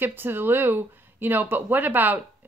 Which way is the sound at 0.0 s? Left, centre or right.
Right.